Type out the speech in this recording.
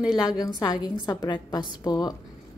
Nilagang saging sa breakfast po.